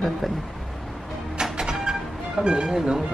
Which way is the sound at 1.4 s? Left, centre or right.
Right.